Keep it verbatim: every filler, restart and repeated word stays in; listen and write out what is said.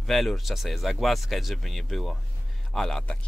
Welur trzeba sobie zagłaskać, żeby nie było. Ala taki.